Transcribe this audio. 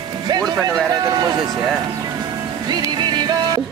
ఊడిపోయిన వేరే ఏదైనా మూసేసే.